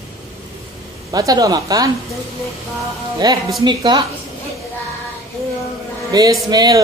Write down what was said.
Baca doa makan. Bismika. Bismillah.